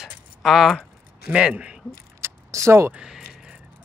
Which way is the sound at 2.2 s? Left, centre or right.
Right.